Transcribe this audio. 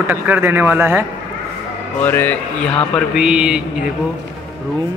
टक्कर देने वाला है। और यहाँ पर भी ये देखो रूम।